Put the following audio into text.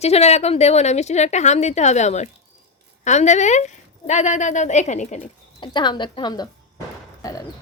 মিষ্টি সোনা এরকম দেবো না, মিষ্টি সোনা একটা হাম দিতে হবে আমার। হাম দেবে? দা দা দা দা, এখানে এখানে একটা হাম দাও, একটা হাম দাও। দাঁড়ান।